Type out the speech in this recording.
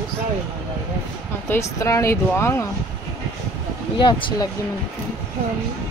हाँ, तो इस तरह नहीं दुआंगा। ये अच्छी लगी मुझे।